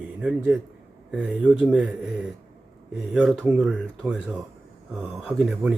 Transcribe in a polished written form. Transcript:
이제 요즘에 여러 통로를 통해서 확인해 보니까.